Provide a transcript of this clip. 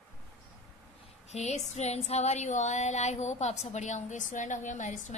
Hey students, how are you all? I hope आप सब बढ़िया होंगे। स्टूडेंट, अभी हमारे।